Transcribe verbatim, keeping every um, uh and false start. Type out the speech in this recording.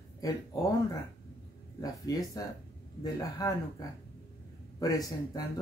Él honra la fiesta de la Hanukkah presentando.